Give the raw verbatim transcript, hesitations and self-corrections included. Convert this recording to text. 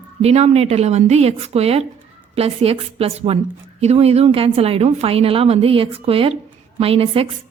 டினாமினேட்டரில் வந்து x square plus x plus one. இதுவும் இதுவும் கேன்சல் ஆகிடும். ஃபைனலாக வந்து X square minus X.